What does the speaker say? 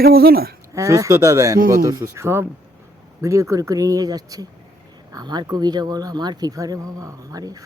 বোঝো না। সুস্থতা দেন, কত সুস্থ। সব ভিডিও করে করে নিয়ে যাচ্ছে। আমার কবিতা বলো, আমার ফিফারে বাবা, আমার।